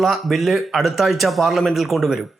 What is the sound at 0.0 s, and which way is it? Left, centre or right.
Speech, centre.